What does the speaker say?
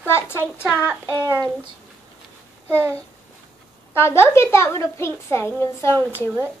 Black tank top and I'll go get that little pink thing and throw into it.